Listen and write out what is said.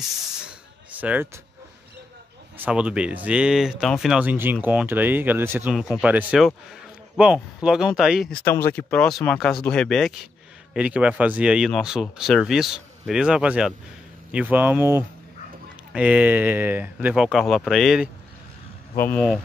Certo? Sábado BZ, então finalzinho de encontro aí, agradecer a todo mundo que compareceu. Bom, Logão tá aí, estamos aqui próximo à casa do Rebec, ele que vai fazer aí o nosso serviço, beleza, rapaziada? E vamos levar o carro lá pra ele, vamos.